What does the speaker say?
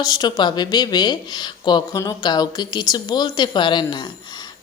কষ্ট পাবে ভেবে কখনো কাউকে কিছু বলতে পারে না।